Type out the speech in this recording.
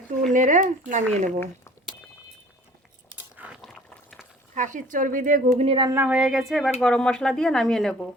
একটু নেড়ে নামিয়ে নেব। খাসির চর্বি দিয়ে ঘুগনি রান্না হয়ে গেছে। এবার গরম মশলা দিয়ে নামিয়ে নেব।